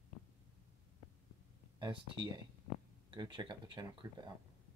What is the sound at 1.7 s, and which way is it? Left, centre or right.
Speech, centre.